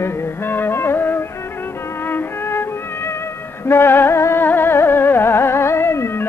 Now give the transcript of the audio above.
Na.